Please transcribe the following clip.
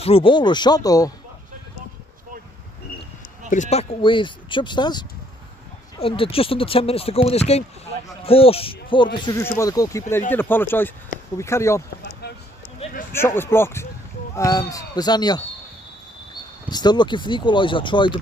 Through ball or a shot though. But it's back with Chubstars. Just under 10 minutes to go in this game. Poor distribution by the goalkeeper there. He did apologise, but we carry on. Shot was blocked, and Lasagna still looking for the equaliser. Tried to